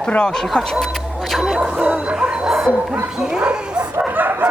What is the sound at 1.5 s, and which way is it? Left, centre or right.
Bow-wow, right.